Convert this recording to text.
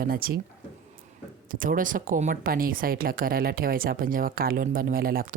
तर थोडंसं कोमट पाणी एक साईडला करायला ठेवायचं आपण जेव्हा कालवण बनवायला लागतो.